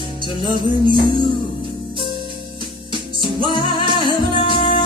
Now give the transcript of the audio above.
To loving you. So why haven't I?